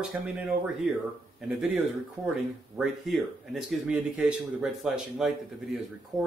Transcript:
Coming in over here, and the video is recording right here. And this gives me indication with a red flashing light that the video is recording.